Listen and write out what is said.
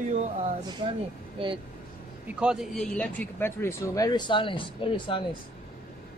You the driving because it's electric battery, so very silence, very silence.